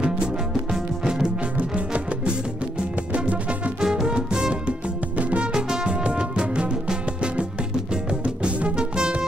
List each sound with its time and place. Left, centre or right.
1.0 s music: centre
3.8 s music: centre
4.6 s music: right
5.5 s music: centre